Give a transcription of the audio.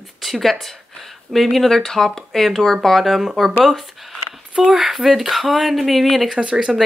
To get maybe another top and or bottom or both for VidCon, maybe an accessory, something.